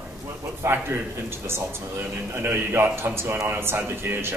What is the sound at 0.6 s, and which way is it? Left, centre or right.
A man's voice, right.